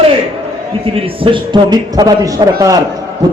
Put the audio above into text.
পৃথিবীর শ্রেষ্ঠ মিথ্যাবাদী সরকার।